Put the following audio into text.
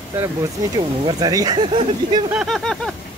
तर भोज मिठो हुनुपर्छ अरे।